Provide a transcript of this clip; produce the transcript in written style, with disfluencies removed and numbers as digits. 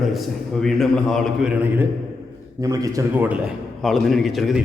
അപ്പോൾ വീണ്ടും നമ്മൾ ഹാളിലേക്ക് വരികയാണെങ്കിൽ നമ്മൾ കിച്ചണിക്ക് പോകട്ടില്ലേ, ഹാളിൽ നിന്ന് കിച്ചണിക്ക്.